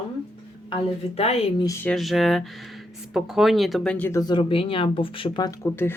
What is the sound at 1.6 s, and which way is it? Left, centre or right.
Speech, centre.